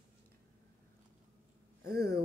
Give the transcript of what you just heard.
Ooh,